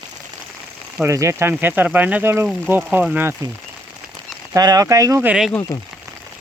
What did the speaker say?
ઓલું જેઠાન ખેતર પાસે તો ઓલું ગોખો નાથી. તારે અકાઈ ગયું કે રહી ગયું તું?